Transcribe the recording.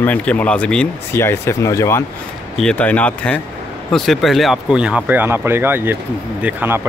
के मुलाजमीन CISF नौजवान ये तैनात हैं। उससे पहले आपको यहाँ पे आना पड़ेगा, ये दिखाना पड़ेगा।